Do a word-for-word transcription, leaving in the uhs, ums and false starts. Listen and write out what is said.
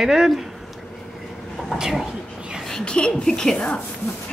Turkey. I can't pick it up.